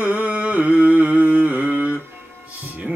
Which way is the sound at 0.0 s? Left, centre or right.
Right.